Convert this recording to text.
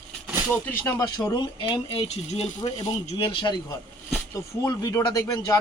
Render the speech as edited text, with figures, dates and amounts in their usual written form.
34 number showroom MH Jewelpur এবং জুয়েল শাড়ি ঘর। তো ফুল ভিডিওটা দেখবেন, যার।